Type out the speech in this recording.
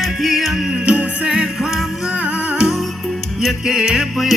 เพียงถูกเศษความเหงา อย่าเก็บไว้